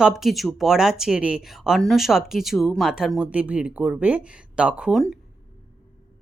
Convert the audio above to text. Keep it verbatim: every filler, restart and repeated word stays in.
সব কিছু পড়া ছেড়ে অন্য সব কিছু মাথার মধ্যে ভিড় করবে, তখন।